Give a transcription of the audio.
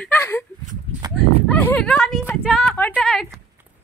अरे रानी बचा, अटैक।